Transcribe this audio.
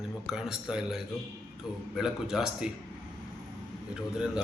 ನಿಮಗೆ ಕಾಣಿಸ್ತಾ ಇಲ್ಲ, ಇದು ಬೆಳಕು ಜಾಸ್ತಿ ಇರೋದ್ರಿಂದ.